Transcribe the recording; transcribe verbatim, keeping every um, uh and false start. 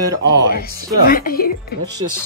Odds. So, let's just